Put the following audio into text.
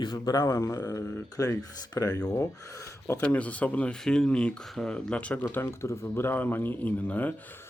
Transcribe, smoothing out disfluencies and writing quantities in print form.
I wybrałem klej w sprayu. O tym jest osobny filmik, dlaczego ten, który wybrałem, a nie inny.